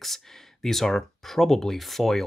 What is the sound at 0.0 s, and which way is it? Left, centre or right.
Speech, centre.